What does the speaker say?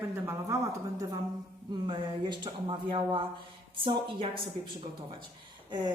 Będę malowała, to będę Wam jeszcze omawiała, co i jak sobie przygotować.